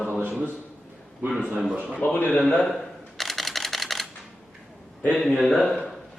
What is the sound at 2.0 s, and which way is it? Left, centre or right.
Speech, left.